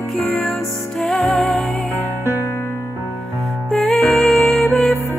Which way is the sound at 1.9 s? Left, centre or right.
Left.